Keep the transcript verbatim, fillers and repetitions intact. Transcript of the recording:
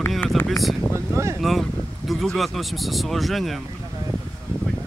Турнирной таблице, но друг к другу относимся с уважением.